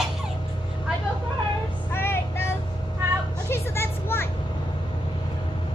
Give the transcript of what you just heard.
I go first. All right, no. Ouch. Okay, so that's one.